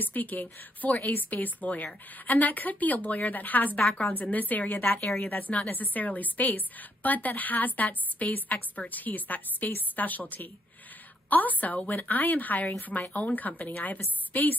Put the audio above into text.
Speaking, for a space lawyer. And that could be a lawyer that has backgrounds in this area, that area, that's not necessarily space, but that has that space expertise, that space specialty. Also, when I am hiring for my own company, I have a space